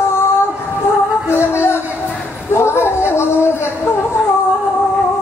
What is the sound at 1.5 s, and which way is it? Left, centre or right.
Music, left.